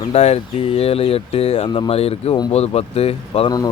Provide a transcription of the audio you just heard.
2007, 8 அந்த மாதிரி இருக்குது. 9, 10, 11.